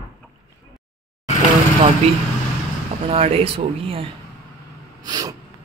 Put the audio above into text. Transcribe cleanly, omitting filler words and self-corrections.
और भाभी अपना आड़े सो गई हैं।